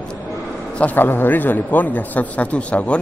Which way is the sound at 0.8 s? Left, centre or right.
Left.